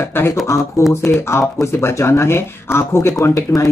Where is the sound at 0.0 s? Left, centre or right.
Left.